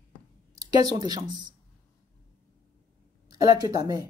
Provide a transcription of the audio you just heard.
Quelles sont tes chances? Elle a tué ta mère.